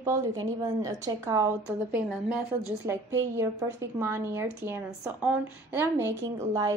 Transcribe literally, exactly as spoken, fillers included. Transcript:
You can even check out the payment method, just like Payeer, Perfect Money, R T M, and so on. And they're making like